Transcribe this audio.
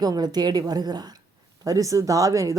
உங்களை தேடி வருகிறார். பரிசுத்த ஆவியானவர்.